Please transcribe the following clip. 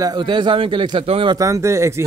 Ustedes saben que el Exatón es bastante exigente.